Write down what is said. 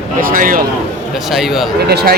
এটা শাহিওয়াল। এটা শাহিওয়াল। এটা।